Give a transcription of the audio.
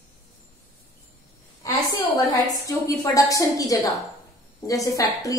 ऐसे ओवरहेड्स जो कि प्रोडक्शन की जगह, जैसे फैक्ट्री।